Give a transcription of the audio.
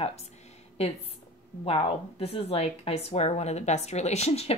Cups. It's wow. This is like, I swear, one of the best relationship